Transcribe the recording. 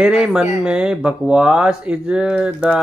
मेरे मन में बकवास is the.